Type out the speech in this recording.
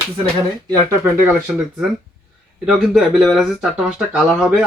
দেখতেছেন এখানে এই একটা প্যান্টের কালেকশন দেখতেছেন, এটাও কিন্তু অ্যাভেলেবেল আছে। চারটা পাঁচটা কালার হবে।